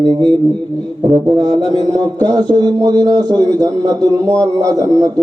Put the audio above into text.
রব্বুল আলামিন মক্কা শরীফ, মদিনা শরীফ, জান্নাতুল মুআল্লা, জান্নাতুল।